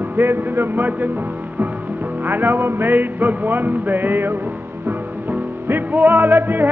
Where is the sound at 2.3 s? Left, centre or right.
Right.